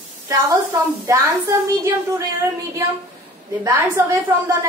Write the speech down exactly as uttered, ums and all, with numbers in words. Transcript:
Travels from denser medium to rarer medium. They bends away from the